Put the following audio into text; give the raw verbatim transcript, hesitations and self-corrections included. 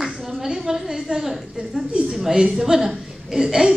María Moreno dice algo interesantísimo, dice, bueno, eh, hay